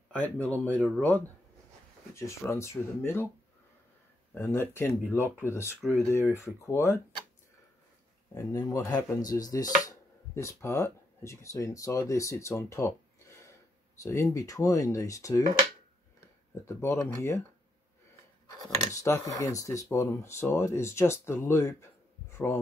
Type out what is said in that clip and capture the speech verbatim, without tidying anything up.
eight millimeter rod that just runs through the middle, and that can be locked with a screw there if required. And then what happens is this, this part, as you can see inside there, sits on top. So in between these two, at the bottom here, uh, stuck against this bottom side, is just the loop from